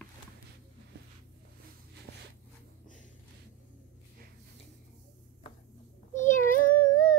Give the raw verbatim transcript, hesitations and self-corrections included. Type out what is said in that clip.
Yoo-hoo!